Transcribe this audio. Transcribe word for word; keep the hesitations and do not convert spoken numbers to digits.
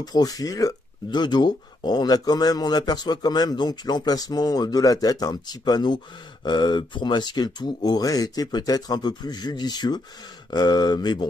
Profil de dos, on a quand même, on aperçoit quand même donc l'emplacement de la tête. Un petit panneau euh, pour masquer le tout aurait été peut-être un peu plus judicieux, euh, mais bon.